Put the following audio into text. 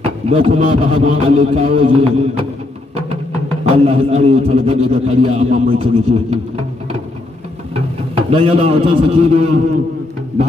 Da kuma Bahagon Ali Kawoje. Allah ya tsare targaɗe da ƙarya, amma mai ciniki. Dan yana autan Sakido.